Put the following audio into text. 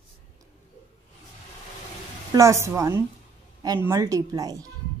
Plus 1 and multiply.